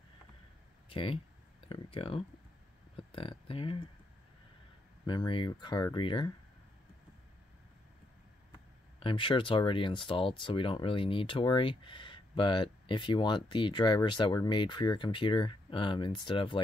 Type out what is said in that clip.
Okay, there we go. Put that there. Memory card reader. I'm sure it's already installed, so we don't really need to worry. But if you want the drivers that were made for your computer, instead of